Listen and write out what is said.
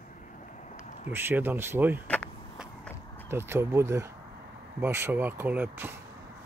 Još jedan sloj, da to bude baš ovako lepo.